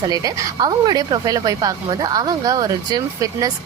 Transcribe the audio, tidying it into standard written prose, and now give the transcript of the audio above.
சொல்லிட்டு அவங்களுடைய ப்ரொஃபைலை போய் பார்க்கும்போது அவங்க ஒரு ஜிம் ஃபிட்னஸ்.